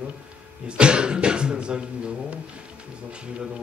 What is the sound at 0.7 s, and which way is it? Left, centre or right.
Speech, centre.